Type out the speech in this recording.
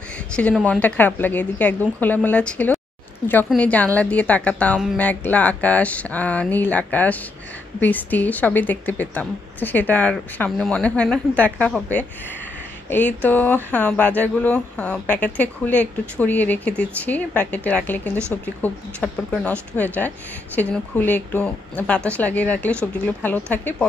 সেজন্য মনটা খারাপ লাগে। এদিকে একদম খোলামেলা ছিল, যখনই জানলা দিয়ে তাকাতাম মেঘলা আকাশ, নীল আকাশ, বৃষ্টি সবই দেখতে পেতাম। তো সেটা আর সামনে মনে হয় না দেখা হবে। এই তো বাজারগুলো প্যাকেট থেকে খুলে একটু ছড়িয়ে রেখে দিচ্ছি। প্যাকেটে রাখলে কিন্তু সবজি খুব ঝটপট করে নষ্ট হয়ে যায়, সেজন্য খুলে একটু বাতাস লাগিয়ে রাখলে সবজিগুলো ভালো থাকে।